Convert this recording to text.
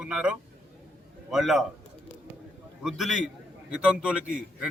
ఉన్నారో వాళ్ళ వృద్ధులి వితంతువులకి.